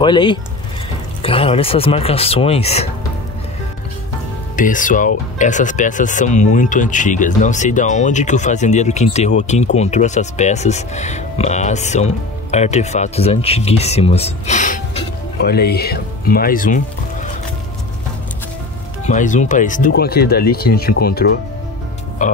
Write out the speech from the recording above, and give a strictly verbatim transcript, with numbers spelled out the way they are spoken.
Olha aí. Cara, olha essas marcações. Pessoal, essas peças são muito antigas. Não sei da onde que o fazendeiro que enterrou aqui encontrou essas peças, mas são artefatos antiguíssimos. Olha aí, mais um. Mais um parecido com aquele dali que a gente encontrou.